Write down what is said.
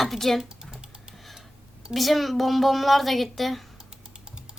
Abicim. Bizim bonbonlar da gitti.